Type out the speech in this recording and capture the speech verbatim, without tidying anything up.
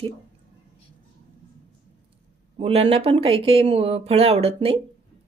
मुलांना पण काही काही फळं आवडत नाही.